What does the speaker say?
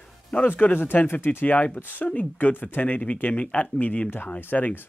Not as good as a 1050 Ti, but certainly good for 1080p gaming at medium to high settings.